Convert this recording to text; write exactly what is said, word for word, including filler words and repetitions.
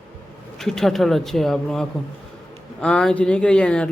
ઠીઠાઠલ જ છે આપણું આખું. આ અહીંથી નીકળી જાય ને.